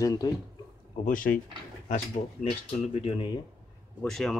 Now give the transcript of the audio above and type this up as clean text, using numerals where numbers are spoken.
পর্যন্তই। অবশ্যই আসবো নেক্সট কোনো ভিডিও নিয়ে। অবশ্যই আমার।